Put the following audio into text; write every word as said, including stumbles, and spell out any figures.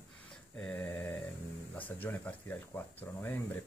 Eh, la stagione partirà il quattro novembre.